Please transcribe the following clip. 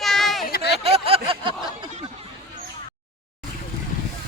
ไง